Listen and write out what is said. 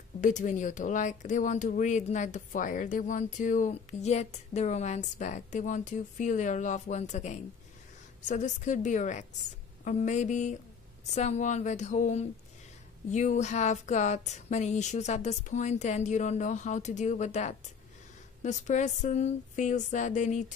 between you two. Like they want to reignite the fire. They want to get the romance back. They want to feel your love once again. So this could be your ex, or maybe someone with whom you have got many issues at this point and you don't know how to deal with that. This person feels that they need